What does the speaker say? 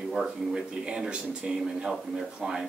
Working with the Anderson team and helping their clients.